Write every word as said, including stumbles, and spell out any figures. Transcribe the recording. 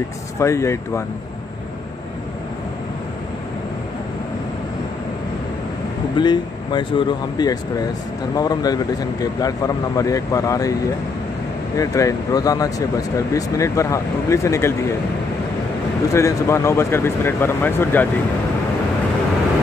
Six five eight one Hubli Mysuru Hampi express Dharmavaram railway station के platform number एक पर आ रही है। यह ट्रेन रोज़ाना छः बजकर बीस मिनट पर हुबली से निकलती है। दूसरे दिन सुबह नौ बजकर बीस मिनट पर मैसूर जाती है।